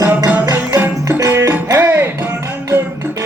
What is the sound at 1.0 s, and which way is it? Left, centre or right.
Music, right.